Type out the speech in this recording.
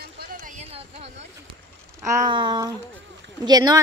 Ah, llenó.